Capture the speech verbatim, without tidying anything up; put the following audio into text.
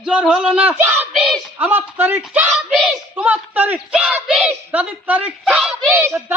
জোর হলো না। ছাব্বিশ। আমার তারিখ ছাব্বিশ। তোমার তারিখ ছাব্বিশ। দাদির তারিখ ছাব্বিশ।